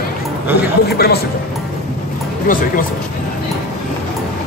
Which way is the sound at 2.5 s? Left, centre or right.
Left.